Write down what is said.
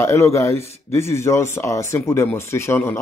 Hello guys, this is just a simple demonstration on